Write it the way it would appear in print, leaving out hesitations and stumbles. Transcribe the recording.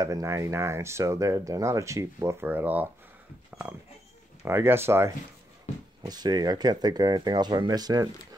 $7.99, so they're not a cheap woofer at all. I guess let's see, I can't think of anything else. Am I missing it?